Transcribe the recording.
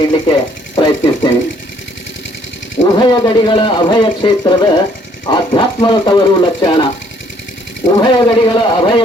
ನೀಡಲಿಕ್ಕೆ ಪ್ರಯತ್ನಿಸ್ತೇನೆ. ಉಭಯ ಗಡಿಗಳ ಅಭಯ ಕ್ಷೇತ್ರದ ಆಧ್ಯಾತ್ಮದ ತವರು ಲಕ್ಷಣ. ಉಭಯ ಗಡಿಗಳ ಅಭಯ.